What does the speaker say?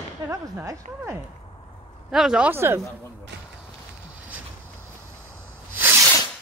Hey, that was nice, wasn't it? That was awesome.